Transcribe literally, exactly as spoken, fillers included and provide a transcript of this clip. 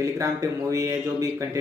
Telegram पे movie है जो भी कंटेंट।